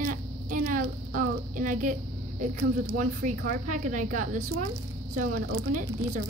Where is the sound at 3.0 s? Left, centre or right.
Right.